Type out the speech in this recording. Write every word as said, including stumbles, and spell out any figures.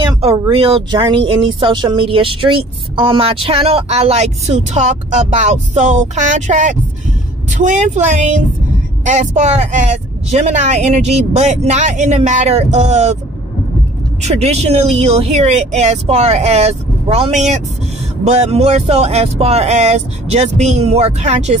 Am a real journey in these social media streets. On my channel, I like to talk about soul contracts, twin flames, as far as Gemini energy, but not in the matter of traditionally you'll hear it as far as romance, but more so as far as just being more conscious.